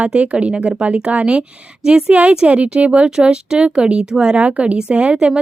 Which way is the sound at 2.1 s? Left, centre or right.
Right.